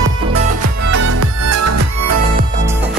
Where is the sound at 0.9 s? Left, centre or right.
Right.